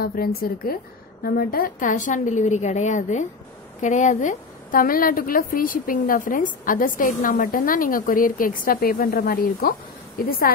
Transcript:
Friends இருக்குது. நம்மகிட்ட cash on delivery கிடையாது. தமிழ்நாட்டுக்குள்ளே ஃப்ரீ ஷிப்பிங் தான் ஃப்ரெண்ட்ஸ். அதர் ஸ்டேட்னா மட்டும்தான் நீங்கள் கொரியருக்கு எக்ஸ்ட்ரா பே பண்ணுற மாதிரி இருக்கும். இது.